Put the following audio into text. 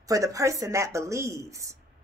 For the person that believes.